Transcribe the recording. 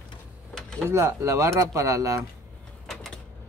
Es la barra para la.